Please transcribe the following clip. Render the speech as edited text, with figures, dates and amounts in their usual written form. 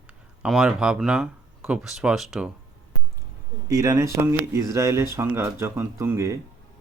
আমার ভাবনা খুব স্পষ্ট। ইরানের সঙ্গে ইসরায়েলের সংঘাত যখন তুঙ্গে,